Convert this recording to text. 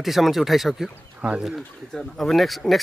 माथिसम्म चाहिँ उठाइसक्यो। हजुर। अब नेक्स्ट।